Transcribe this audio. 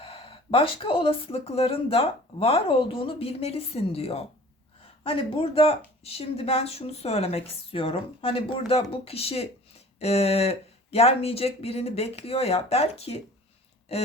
Başka olasılıkların da var olduğunu bilmelisin diyor. Hani burada şimdi ben şunu söylemek istiyorum. Hani burada bu kişi gelmeyecek birini bekliyor ya, belki.